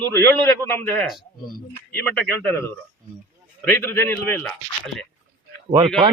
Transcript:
700 ಎಕರೆ ನಮ್ದೇ. ಈ ಮಟ್ಟ ಕೇಳ್ತಾ ಇರೋದು ಅವರು. ರೈತರದ್ದೇನು ಇಲ್ವೇ ಇಲ್ಲ ಅಲ್ಲಿ. ಈಗ.